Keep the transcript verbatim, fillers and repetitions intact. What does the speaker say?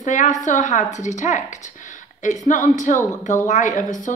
They are so hard to detect. It's not until the light of a sun.